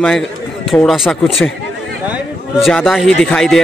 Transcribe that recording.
मैं थोड़ा सा कुछ ज़्यादा ही दिखाई दे।